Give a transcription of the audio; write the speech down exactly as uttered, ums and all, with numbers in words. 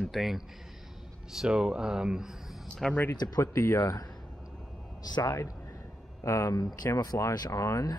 Thing. So um, I'm ready to put the uh, side um, camouflage on.